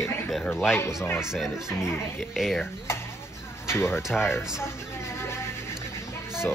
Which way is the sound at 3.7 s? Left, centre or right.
Left.